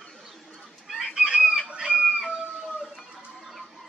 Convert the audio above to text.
(no speech)